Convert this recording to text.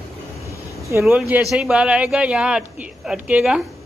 ये रोल जैसे ही बाहर आएगा यहाँ अटकेगा।